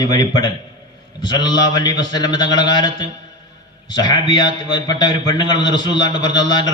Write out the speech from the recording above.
വഴിപ്പെടൽ. നബി സല്ലല്ലാഹു അലൈഹി വസല്ലം തങ്ങളുടെ കാലത്ത് സഹാബിയാത്ത് പെട്ട ഒരു പെണ്ണുങ്ങൾ വന്ന് റസൂലുള്ളാഹിയോട് പറഞ്ഞു, അള്ളാഹിന്റെ